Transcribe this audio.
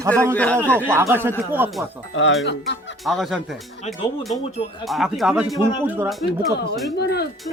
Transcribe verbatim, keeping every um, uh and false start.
가방을 들어가서 그 아가씨한테 꼬갖고 왔어. 아유. 아가씨한테. 아니 너무 너무 좋아. 아, 근데 아가씨 돈을 꿔주더라. 못 갚았어. 얼마나.